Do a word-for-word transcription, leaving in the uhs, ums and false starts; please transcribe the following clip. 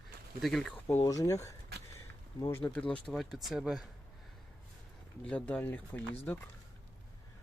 В декількох положеннях можна підлаштувати під себе для дальніх поїздок.